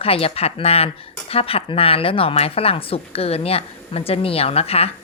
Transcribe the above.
ค่ะอย่าผัดนาน ถ้าผัดนานแล้วหน่อไม้ฝรั่งสุกเกินเนี่ยมันจะเหนียวนะคะ